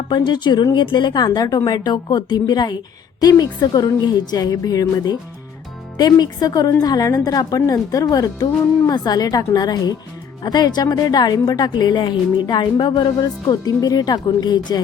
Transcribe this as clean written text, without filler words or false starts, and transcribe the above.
आपण जे चिरून घेतलेले कांदा, टोमॅटो, कोथिंबीर आहे ती मिक्स करून घ्यायची आहे भेळमध्ये. ते मिक्स करून झाल्यानंतर आपण नंतर वरतून मसाले टाकणार आहे. आता याच्यामध्ये डाळिंब टाकलेले आहे मी. डाळिंबाबरोबरच कोथिंबीर हे टाकून घ्यायची आहे.